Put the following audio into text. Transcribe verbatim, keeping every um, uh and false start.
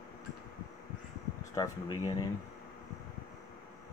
Start from the beginning.